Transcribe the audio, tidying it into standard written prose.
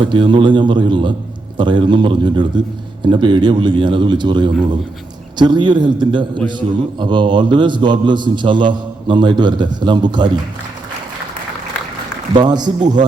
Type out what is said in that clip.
പറ്റിയതെന്നുള്ളത് ഞാൻ പറയുന്നില്ല, പറയരുതെന്നും പറഞ്ഞു എന്റെ അടുത്ത്. എന്നെ പേടിയാ പുള്ളിക്ക് ഞാനത് വിളിച്ച് പറയുമെന്നുള്ളത്. ചെറിയൊരു ഹെൽത്തിന്റെ ഇഷ്യൂ ഉള്ളൂ. അപ്പോൾ all the best, God bless, ഇൻഷാല്ലാ നന്നായിട്ട് വരട്ടെ. സലാം ബുഖാരി. ഭാസി.